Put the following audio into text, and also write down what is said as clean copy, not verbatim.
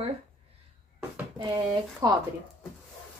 Cobre.